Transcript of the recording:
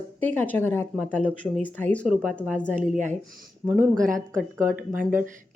प्रत्येकाच्या घरात माता लक्ष्मी स्थायी स्वरूपात वास झालेली आहे. म्हणून घरात कटकट, भांडण.